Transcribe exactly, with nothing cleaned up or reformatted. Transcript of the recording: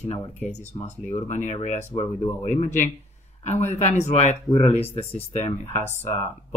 In our case, it's mostly urban areas where we do our imaging. And when the time is right, we release the system. It has uh,